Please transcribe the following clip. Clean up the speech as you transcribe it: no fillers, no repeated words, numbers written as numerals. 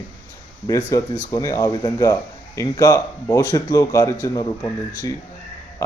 బేస్గా తీసుకొని ఆ విధంగా ఇంకా భవిష్యత్తులో కార్యాచరణ రూపొందించి.